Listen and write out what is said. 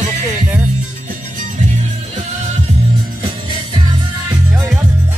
We'll stay in there.